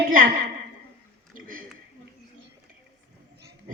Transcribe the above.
घेतला.